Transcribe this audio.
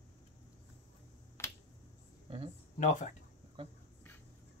No effect. Okay.